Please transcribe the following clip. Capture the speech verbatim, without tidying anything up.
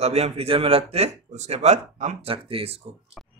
अभी हम फ्रीजर में रखते हैं, उसके बाद हम चखते हैं इसको।